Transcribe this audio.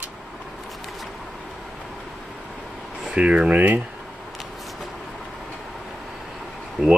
Fear me.